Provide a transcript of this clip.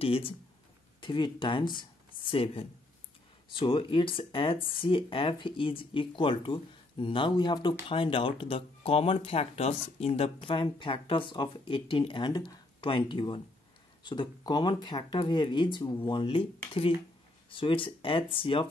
Is 3 times 7. So its HCF is equal to, now we have to find out the common factors in the prime factors of 18 and 21. So the common factor here is only 3. So its HCF.